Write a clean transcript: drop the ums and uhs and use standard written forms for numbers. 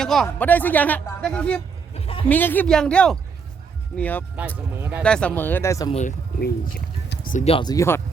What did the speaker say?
ก็บ่ได้สักอย่างฮะได้แค่คลิป มีแค่คลิปอย่างเดียว นี่ครับ ได้เสมอ ได้เสมอได้เสมอนี่ สุดยอดสุดยอด